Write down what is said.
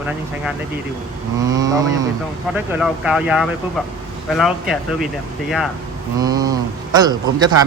นั้นยังใช้งานได้ดีอยู่ เราไม่จำเป็นต้องเพราะถ้าเกิดเรากาวยาวไปปุ๊บอะเวลาเราแกะ service เนี่ยมันจะยาก เออ ผมจะถาม